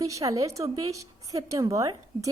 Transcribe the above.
সালের 24 সেপ্টেম্বর।